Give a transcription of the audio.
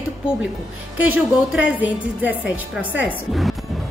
Público, que julgou 317 processos.